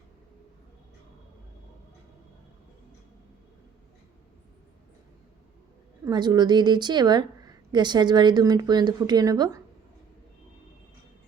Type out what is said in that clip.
মাছগুলো দিয়ে দিচ্ছি। এবার গ্যাসে আঁচ বাড়িয়ে 2 মিনিট পর্যন্ত ফুটিয়ে নেব।